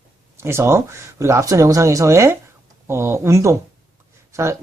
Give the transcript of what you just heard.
그래서 우리가 앞선 영상에서의 운동.